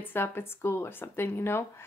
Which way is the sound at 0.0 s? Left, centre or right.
Left.